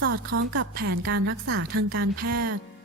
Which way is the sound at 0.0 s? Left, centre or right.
Right.